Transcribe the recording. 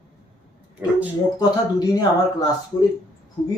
তো মোট কথা দুদিনে আমার ক্লাস করে খুবই।